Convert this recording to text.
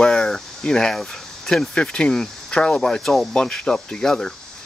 Where you can have 10, 15 trilobites all bunched up together.